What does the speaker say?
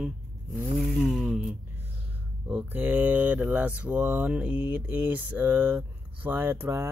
Okay, the last one, it is a fire truck.